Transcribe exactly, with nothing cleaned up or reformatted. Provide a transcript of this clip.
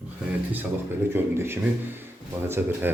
Həyəti isə bax belə göründüyü kimi balaca bir həyət.